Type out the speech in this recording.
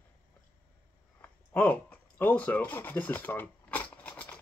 Oh, also, this is fun.